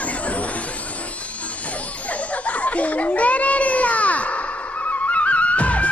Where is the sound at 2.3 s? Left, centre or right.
Left.